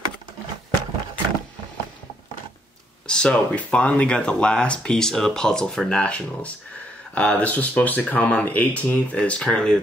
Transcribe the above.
So we finally got the last piece of the puzzle for Nationals. This was supposed to come on the 18th. It is currently the